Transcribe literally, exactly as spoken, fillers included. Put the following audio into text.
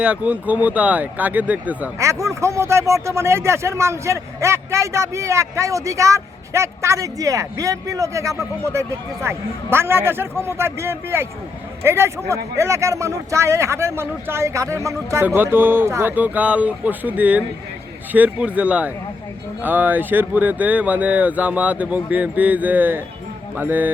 এখন ক্ষমতায় কাকে দেখতে চান? এখন ক্ষমতায় বর্তমানে এই দেশের মানুষের একটাই দাবি, একটাই অধিকার, শেখ তারেক জিয়া। বিএনপি লোকে আমরা ক্ষমতায় দেখতে চাই, বাংলাদেশের ক্ষমতায় বিএনপি আইসু, এটাই সম- এলাকার মানুষ চায়, এই হাটের মানুষ চায়, এই ঘাটের মানুষ চায়। তো গত পথের মানুষ চায়। গতকাল পরশু দিন শেরপুর জেলায় আহ, শেরপুরেতে মানে জামাত এবং বিএনপি যে মানে।